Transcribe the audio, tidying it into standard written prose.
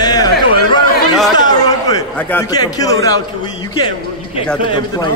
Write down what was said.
Yeah, come on, run a freestyle real quick. You can't kill it without you can't cut everything.